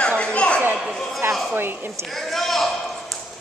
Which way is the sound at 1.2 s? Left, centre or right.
Right.